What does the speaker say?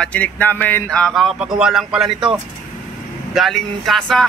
Chinik namin, kakapagawa lang pala nito. Galing kasa.